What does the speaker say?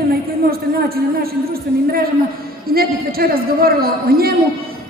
I koji možete naći na našim društvenim mrežama i ne bih večeras govorila o njemu.